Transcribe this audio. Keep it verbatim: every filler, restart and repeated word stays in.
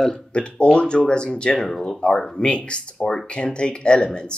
But all yogas in general are mixed or can take elements.